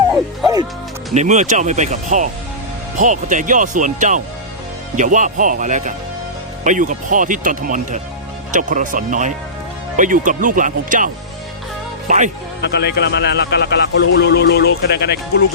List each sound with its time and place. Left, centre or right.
1.1 s speech: right
12.6 s a man's voice: left